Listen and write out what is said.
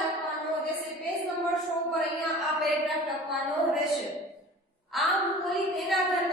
લખવાનો રહેશે. Page number 100 પર અહીંયા આ પેરેગ્રાફ લખવાનો રહેશે. આ હું બોલી તેના આધારે.